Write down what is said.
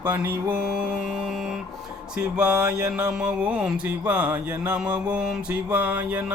பணிவோம். சிவாய நம ஓம் சிவாய நம ஓம் சிவாய.